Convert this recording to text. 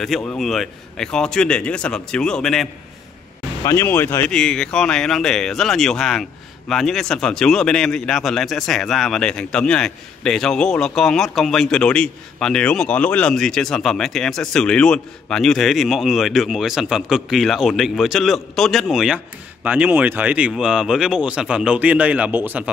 Giới thiệu với mọi người cái kho chuyên để những cái sản phẩm chiếu ngựa bên em. Và như mọi người thấy thì cái kho này em đang để rất là nhiều hàng. Và những cái sản phẩm chiếu ngựa bên em thì đa phần là em sẽ xẻ ra và để thành tấm như này để cho gỗ nó co ngót cong vênh tuyệt đối đi. Và nếu mà có lỗi lầm gì trên sản phẩm ấy thì em sẽ xử lý luôn. Và như thế thì mọi người được một cái sản phẩm cực kỳ là ổn định với chất lượng tốt nhất mọi người nhé. Và như mọi người thấy thì với cái bộ sản phẩm đầu tiên đây là bộ sản phẩm.